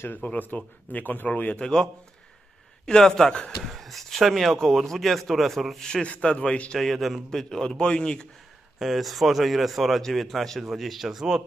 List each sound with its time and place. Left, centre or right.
0.2 s a man's voice: left
1.6 s speech: centre
2.9 s speech: centre
3.6 s speech: centre
6.2 s a man's voice: centre
6.8 s speech: centre
8.7 s speech: centre